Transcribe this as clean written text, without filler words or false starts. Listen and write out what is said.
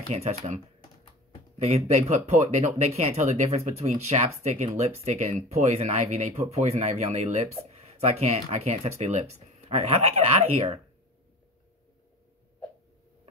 Can't touch them. They can't tell the difference between chapstick and lipstick and poison ivy. They put poison ivy on their lips. So I can't touch their lips. All right, how do I get out of here?